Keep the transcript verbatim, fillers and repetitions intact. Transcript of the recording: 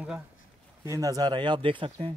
ये नज़ारा ये आप देख सकते हैं।